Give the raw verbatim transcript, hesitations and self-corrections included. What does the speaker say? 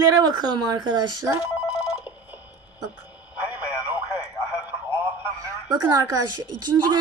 Bakalım arkadaşlar. Bak. Hey man, okay, I have some awesome news. Bakın arkadaşlar, ikinci.